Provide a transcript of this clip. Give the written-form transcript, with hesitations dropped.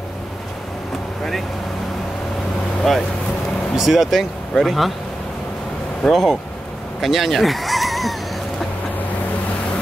Ready? All right. You see that thing? Ready? Uh-huh. Rojo. Cañaña.